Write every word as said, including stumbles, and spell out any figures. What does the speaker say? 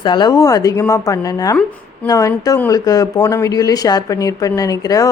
செலவும் அதிகமாக பண்ணினேன். நான் வந்துட்டு உங்களுக்கு போன வீடியோலேயே ஷேர் பண்ணியிருப்பேன்னு நினைக்கிறேன்.